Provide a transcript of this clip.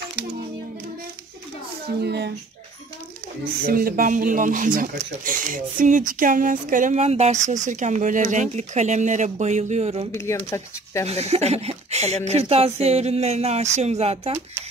Simli. Simli ben bundan alacağım. Simli tükenmez kalem. Ben ders çalışırken böyle renkli kalemlere bayılıyorum. Biliyorum ta küçükten beri sen kalemleri çok Kırtasiye ürünlerine aşığım zaten.